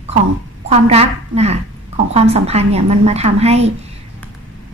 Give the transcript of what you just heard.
ของความรักนะคะของความสัมพันธ์เนี่ยมันมาทำให้